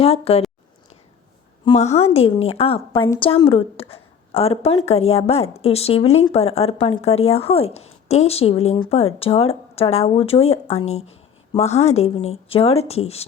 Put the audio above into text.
કરી મહાદેવને આ પંચામૃત અર્પણ કર્યા બાદ એ શિવલિંગ પર અર્પણ કર્યા હોય તે શિવલિંગ પર જળ ચડાવવું જોઈએ અને મહાદેવને જળથી.